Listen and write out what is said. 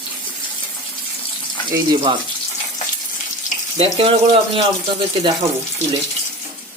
এই যে ভাত, ব্যাক ক্যামেরা করে আপনি আপনাদেরকে দেখাবো তুলে।